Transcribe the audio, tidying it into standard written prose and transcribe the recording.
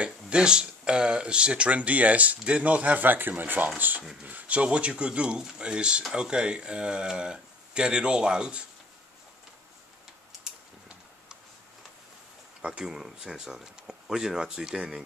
This Citroen DS did not have vacuum advance. So what you could do is, okay, get it all out. バキュームのセンサーでオリジナルはついてへんねん。